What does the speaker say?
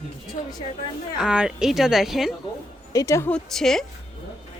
আর এটা দেখেন, এটা হচ্ছে।